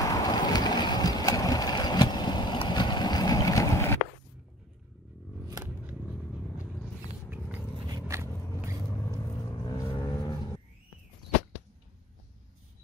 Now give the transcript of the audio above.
(no speech)